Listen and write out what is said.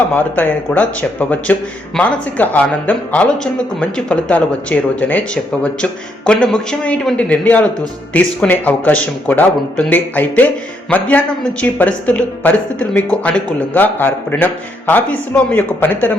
మారుతాయని కూడా చెప్పవచ్చు. మానసిక ఆనందం, ఆలోచనలకు మంచి ఫలితాలు వచ్చే రోజనే చెప్పవచ్చు. కొన్ని ముఖ్యమైనటువంటి నిర్ణయాలు తీసుకునే అవకాశం కూడా ఉంటుంది. అయితే మధ్యాహ్నం నుంచి పరిస్థితులు మీకు అనుకూలంగా ఏర్పడిన ఆఫీసులో మీ యొక్క పనితనం.